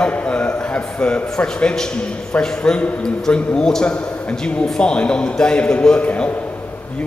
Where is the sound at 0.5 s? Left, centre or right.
Centre.